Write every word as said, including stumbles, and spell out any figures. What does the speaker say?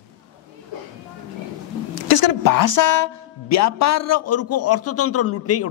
त्यसकारण भाषा व्यापार र अरूको अर्थतन्त्र लुट्ने।